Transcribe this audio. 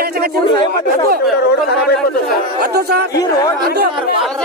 వద్దు సార్. ఈ రోడ్డు.